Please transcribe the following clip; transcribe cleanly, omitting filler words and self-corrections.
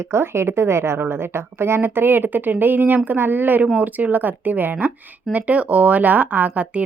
ഒക്കെ എടുത്തു തരാറുള്ളത് കേട്ടോ. അപ്പോൾ ഞാൻ ഇത്രയും എടുത്തിട്ടുണ്ട്. ഇനി നമുക്ക് നല്ലൊരു മൂർച്ചയുള്ള കത്തി വേണം. എന്നിട്ട് ഓല ആ കത്തി.